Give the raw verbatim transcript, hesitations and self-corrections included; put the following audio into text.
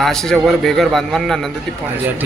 सहाशेच्या वर बेघर बांधवांना नंददीप फाउंडेशन.